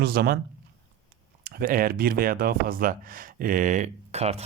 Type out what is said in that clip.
Zaman ve eğer bir veya daha fazla kart.